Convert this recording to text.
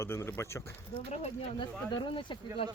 Один рибачок. Доброго дня, у нас подаруночок від вас.